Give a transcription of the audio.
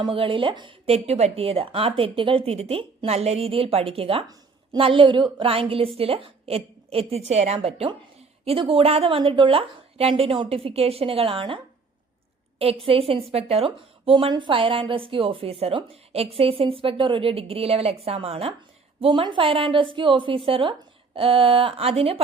എക്സാമുകളിൽ തെറ്റുപറ്റിയത്, ആ തെറ്റുകൾ തിരുത്തി നല്ല രീതിയിൽ പഠിക്കുക. നല്ലൊരു റാങ്ക് ലിസ്റ്റിൽ എത്തിച്ചേരാൻ പറ്റും. ഇതുകൂടാതെ വന്നിട്ടുള്ള രണ്ട് നോട്ടിഫിക്കേഷനുകളാണ് excise ഇൻസ്പെക്ടറും woman fire and rescue ഓഫീസറും. എക്സൈസ് ഇൻസ്പെക്ടർ ഒരു degree level exam ആണ്. Woman fire and rescue officer അതിന്.